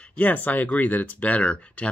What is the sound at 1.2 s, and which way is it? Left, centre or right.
Speech, left.